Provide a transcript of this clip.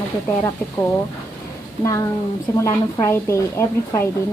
Nagte-therapy ko ng simula ng Friday, every Friday.